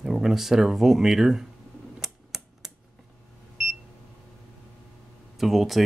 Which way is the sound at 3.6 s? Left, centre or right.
Centre.